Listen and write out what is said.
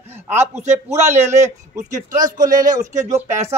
आप उसे पूरा ले ले, उसकी ट्रस्ट को ले ले, उसके जो पैसा।